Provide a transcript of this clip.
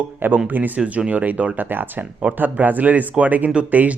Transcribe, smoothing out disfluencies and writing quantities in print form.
এবং Vinicius junior এই দলটাতে আছেন। অর্থাৎ ব্রাজিলের স্কোয়াডে কিন্তু 23